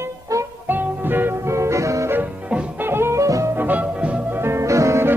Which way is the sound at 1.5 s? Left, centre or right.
Right.